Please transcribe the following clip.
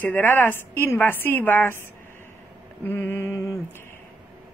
Consideradas invasivas.